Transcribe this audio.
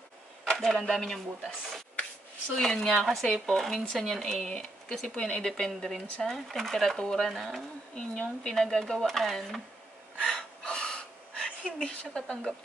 Dahil ang dami niyang butas. So, yun nga, kasi po, minsan yan eh, kasi po yun ay depende rin sa temperatura ng inyong pinagagawaan. Hindi siya katanggap.